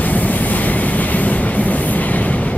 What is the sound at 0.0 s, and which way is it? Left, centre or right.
Train, left.